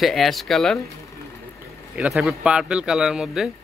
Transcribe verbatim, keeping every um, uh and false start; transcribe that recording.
Ash colour, এটা থাকবে purple কালারের মধ্যে।